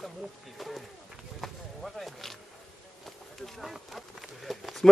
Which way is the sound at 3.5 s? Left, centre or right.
Centre.